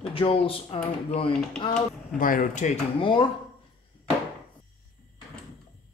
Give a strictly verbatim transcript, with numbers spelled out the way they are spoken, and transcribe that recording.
The jowls are going out by rotating more.